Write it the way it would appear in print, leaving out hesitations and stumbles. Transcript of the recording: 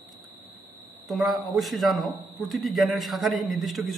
তোমরা অবশ্যই জানো প্রতিটি জ্ঞানের শাখারই নির্দিষ্ট কিছু